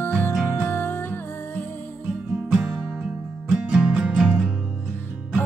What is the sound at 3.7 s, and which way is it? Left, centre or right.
Music, centre.